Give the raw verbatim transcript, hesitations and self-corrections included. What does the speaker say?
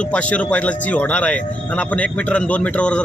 पाचशे रुपयाची होणार आहे आणि आपण एक मीटर आणि दोन मीटरवर जर.